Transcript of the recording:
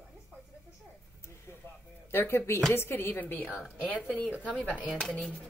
There could be, this could even be Anthony. Tell me about Anthony.